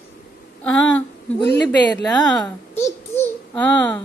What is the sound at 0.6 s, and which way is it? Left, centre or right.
A woman's voice, centre.